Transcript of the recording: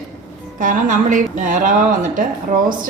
കാരണം നമ്മൾ ഈ റവ വന്നിട്ട് റോസ്റ്റ്